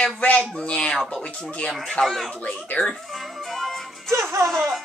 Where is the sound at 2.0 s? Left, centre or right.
Centre.